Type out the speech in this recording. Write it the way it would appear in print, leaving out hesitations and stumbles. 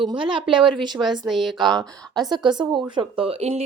तुम्हाला आपल्यावर विश्वास नाही आहे का? असं कसं होऊ शकतं?